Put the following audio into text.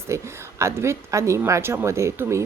अद्वैत आणि माझ्यामध्ये तुम्ही.